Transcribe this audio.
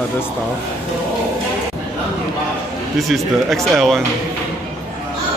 Other stuff. This is the XL one.